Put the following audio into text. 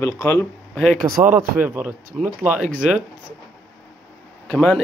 بالقلب، هيك صارت favorite. بنطلع exit كمان.